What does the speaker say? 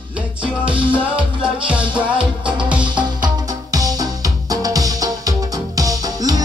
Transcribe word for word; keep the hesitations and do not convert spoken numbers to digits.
Let your love light shine bright.